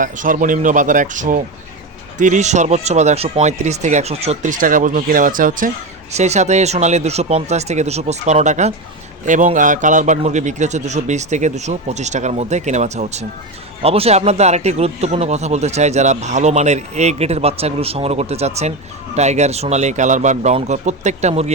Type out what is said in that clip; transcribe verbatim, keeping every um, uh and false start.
সর্বনিম্ন বাজার একশো তিরিশ, সর্বোচ্চ বাজার একশো পঁয়ত্রিশ থেকে একশো ছত্রিশ টাকা পর্যন্ত কিনা বেচা হচ্ছে। সেই সাথে সোনালি দুশো পঞ্চাশ থেকে দুশো পঁচপান্ন টাকা এবং কালার বার্ড মুরগি বিক্রি হচ্ছে দুশো বিশ থেকে দুশো পঁচিশ টাকার মধ্যে কেনা বেচা হচ্ছে। অবশ্যই আপনাদের আরেকটি গুরুত্বপূর্ণ কথা বলতে চাই, যারা ভালো মানের এ গ্রেডের বাচ্চাগুলো সংগ্রহ করতে চাচ্ছেন, tiger, Sonali, colour bird, brown cock প্রত্যেকটা মুরগি।